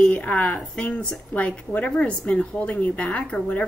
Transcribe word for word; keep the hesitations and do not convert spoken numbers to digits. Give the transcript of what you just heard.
Uh, things like whatever has been holding you back or whatever.